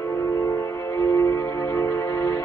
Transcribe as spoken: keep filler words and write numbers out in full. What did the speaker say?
(no speech)